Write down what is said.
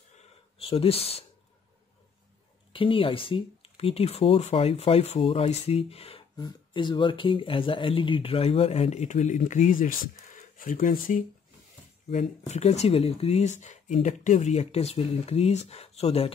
So this tiny IC, PT4554 IC, is working as a LED driver, and it will increase its frequency. When frequency will increase, inductive reactance will increase, so that